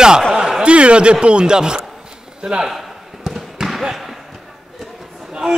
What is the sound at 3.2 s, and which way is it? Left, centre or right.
Basketball bounce, centre.